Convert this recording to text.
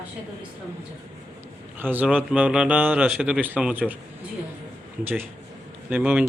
রাশেদুল ইসলাম হুজুর। হজরত মাওলানা রাশেদুল ইসলাম হুজুর। জি হুজুর। জি, মুমিন।